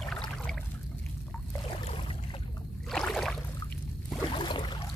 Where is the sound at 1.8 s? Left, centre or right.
Centre.